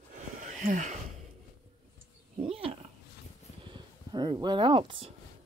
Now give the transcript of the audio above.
Yeah. Yeah. All right, what else?